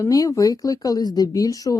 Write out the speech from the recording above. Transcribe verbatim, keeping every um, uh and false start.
Вони викликали здебільшого.